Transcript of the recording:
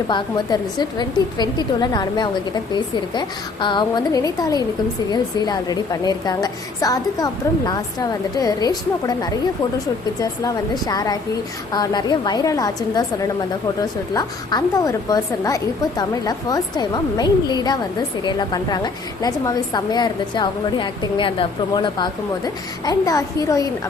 பார்க்கும்போது தெரிஞ்சிச்சு. 2022ல் நானுமே அவங்க கிட்ட பேசியிருக்கேன். அவங்க வந்து நினைத்தாலே இனிக்கும் சீரியல் சீல் ஆல்ரெடி பண்ணியிருக்காங்க. ஸோ அதுக்கப்புறம் லாஸ்ட்டாக வந்துட்டு ரேஷ்மா கூட நிறைய ஃபோட்டோஷூட் பிக்சர்ஸ்லாம் வந்து ஷேர் ஆகி நிறைய வைரல் ஆச்சுன்னு தான் சொல்லணும் அந்த ஃபோட்டோஷூட்லாம். அந்த ஒரு பர்சன் தான் இப்போ தமிழில் ஃபர்ஸ்ட் டைமாக மெயின் லீடாக வந்து சீரியலில் பண்ணுறாங்க. நிஜமாவே செம்மையாக இருந்துச்சு அவங்களுடைய ஆக்டிங்குமே அந்த ப்ரொமோவில் பார்க்கும்போது. And heroine.